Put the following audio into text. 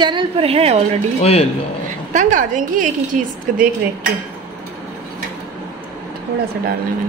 Channel पर है already. तंग आ जाएंगी एक ही चीज़ को देख देख के। थोड़ा सा डालना है मैंने।